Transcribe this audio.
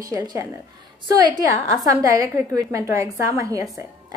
Channel. So এতিয়া Assam direct ৰিক্ৰুইটমেণ্টৰ exam আহি আছে।